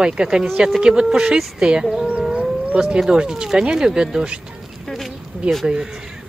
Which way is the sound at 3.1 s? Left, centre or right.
Centre.